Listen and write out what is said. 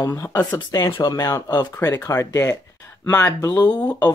a substantial amount of credit card debt. My blue